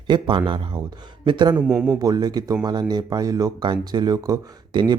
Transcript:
हे पाहणार आहोत. मित्रांनो, मोमो बोललं की तुम्हाला नेपाळी लोक, कांचे लोक त्यांनी.